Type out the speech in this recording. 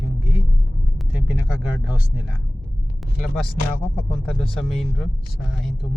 Yung gate. Ito yung pinaka guardhouse nila. Labas na ako papunta doon sa main road sa Hinto.